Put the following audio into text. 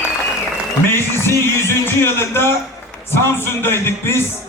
Meclisin 100. yılında Samsun'daydık biz.